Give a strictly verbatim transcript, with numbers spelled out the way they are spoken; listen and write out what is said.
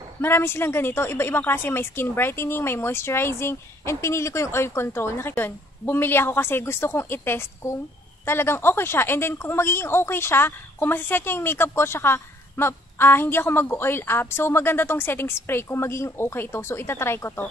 Marami silang ganito, iba-ibang klase, may skin brightening, may moisturizing, and pinili ko yung oil control. Nakita yun, bumili ako kasi gusto kong i-test kung talagang okay siya. And then, kung magiging okay siya, kung masiset niya yung makeup ko, tsaka ma- uh, hindi ako mag-oil up. So, maganda tong setting spray kung magiging okay ito. So, itatry ko to.